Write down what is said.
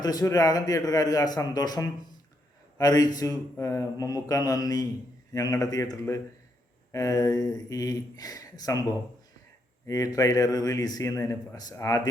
തൃശ്ശൂർ രാഗം തിയേറ്ററുകാർ ആ സന്തോഷം അറിയിച്ചു. മമ്മൂക്ക നന്ദി, ഞങ്ങളുടെ തിയേറ്ററിൽ ഈ സംഭവം, ഈ ട്രെയിലർ റിലീസ് ചെയ്യുന്നതിന്. ആദ്യം.